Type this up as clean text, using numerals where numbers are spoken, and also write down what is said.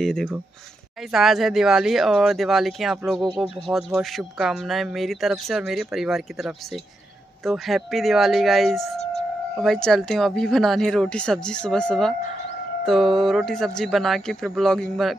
ये देखो गाइस, आज है दिवाली और दिवाली की आप लोगों को बहुत बहुत शुभकामनाएं मेरी तरफ से और मेरे परिवार की तरफ से। तो हैप्पी दिवाली गाइस। और भाई चलती हूँ अभी बनाने रोटी सब्जी सुबह सुबह। तो रोटी सब्जी बना के फिर ब्लॉगिंग।